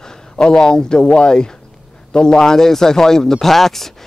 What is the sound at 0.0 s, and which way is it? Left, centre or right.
Speech, centre.